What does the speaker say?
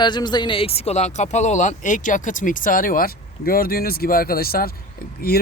Aracımızda yine eksik olan, kapalı olan ek yakıt miktarı var. Gördüğünüz gibi arkadaşlar.